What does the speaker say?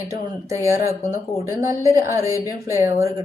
തയ്യാറാക്കുന്ന കൂട്ട് നല്ലൊരു അറേബ്യൻ ഫ്ലേവർ.